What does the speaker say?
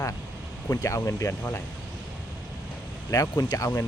คุณจะเอาเงินเดือนเท่าไหร่ แล้วคุณจะเอาเงิน